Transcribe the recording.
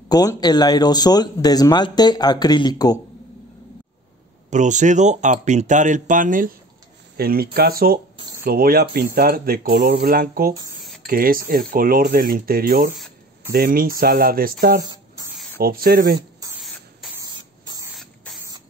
Con el aerosol de esmalte acrílico. Procedo a pintar el panel. En mi caso lo voy a pintar de color blanco, que es el color del interior de mi sala de estar. Observen.